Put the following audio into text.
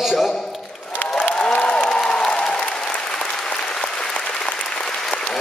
Russia.